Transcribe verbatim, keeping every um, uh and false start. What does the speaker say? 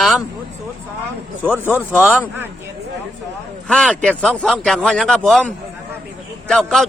าม ศูนย์ศูนย์สอง ห้าเจ็ดสองสองจากห้อยหยังครับผม เจ้าเก้า